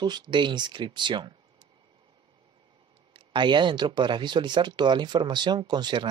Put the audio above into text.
De inscripción. Ahí adentro podrás visualizar toda la información concerniente.